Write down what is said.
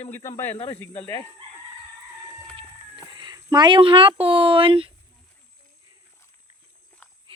Magitambayan na rin signal di ay. Mayong hapon.